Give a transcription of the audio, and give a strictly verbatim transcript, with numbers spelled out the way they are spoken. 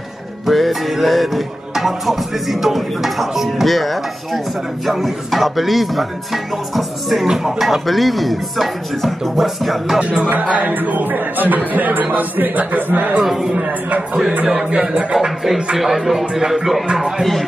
Pretty lady. My tops, Lizzie, don't even touch you. Yeah. Streets of them young niggas. I believe you. Valentino's cost the same as my I believe you. Selfridges, the West got love.